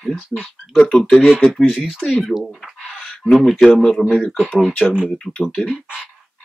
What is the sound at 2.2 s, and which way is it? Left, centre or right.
Speech, centre.